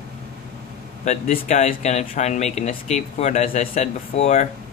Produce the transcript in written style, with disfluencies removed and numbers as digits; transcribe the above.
But this guy is going to try and make an escape for it, as I said before.